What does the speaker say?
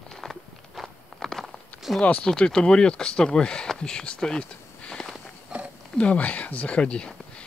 У нас тут и табуретка с тобой еще стоит. Давай, заходи.